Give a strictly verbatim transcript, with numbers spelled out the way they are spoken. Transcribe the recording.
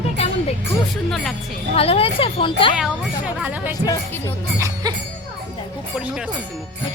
কেমন দেখ? খুব সুন্দর লাগছে। ভালো হয়েছে ফোনটা? হ্যাঁ, অবশ্যই ভালো হয়েছে। কি নতুন? খুব পরিষ্কার আসছে মুখ।